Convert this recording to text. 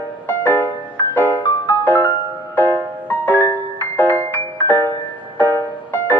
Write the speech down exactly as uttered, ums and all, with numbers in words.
(no speech)